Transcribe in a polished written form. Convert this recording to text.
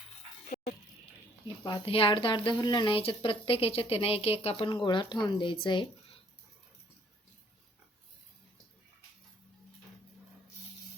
हे पहा, हे अर्ध अर्ध भरलं ना, याच्यात प्रत्येक याच्यात आहे ना एक एक आपण गोळा ठेवून द्यायचा आहे.